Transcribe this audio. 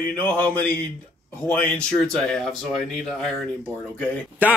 You know how many Hawaiian shirts I have, so I need an ironing board, okay?